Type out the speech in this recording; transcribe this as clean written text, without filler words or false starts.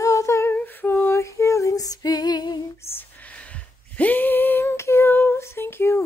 Another for healing space. Thank you, thank you.